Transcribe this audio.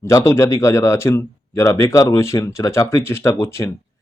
জাতক জাতিকা যারা আছেন, যারা বেকার রয়েছেন, যারা চাকরির চেষ্টা করছেন,